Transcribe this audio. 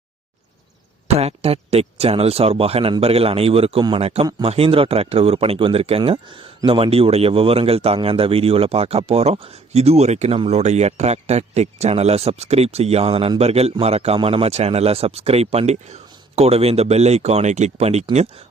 Tractor tech channel சார்பாக நண்பர்கள் அனைவருக்கும் வணக்கம். மஹேந்திரா டிராக்டர் விற்பனைக்கு வந்திருக்காங்க. இந்த வண்டியுடைய விவரங்கள் தாங்க அந்த வீடியோவில் பார்க்க போகிறோம். இதுவரைக்கும் நம்மளுடைய டிராக்டர் டெக் சேனலை சப்ஸ்கிரைப் செய்யாத நண்பர்கள் மறக்காமல் நம்ம சேனலை சப்ஸ்கிரைப் பண்ணி கூடவே இந்த பெல் ஐக்கானை கிளிக் பண்ணிக்கங்க.